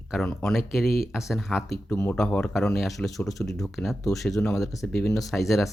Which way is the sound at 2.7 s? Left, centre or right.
Centre.